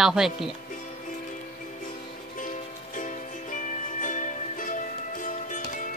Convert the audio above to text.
交汇点。